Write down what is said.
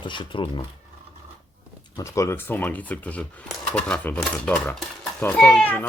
To się trudno. Aczkolwiek są magicy, którzy potrafią dobrze. Dobra, to idzie na